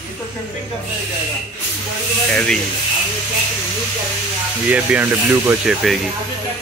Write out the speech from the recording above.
Heavy, ये BMW को चेपेगी।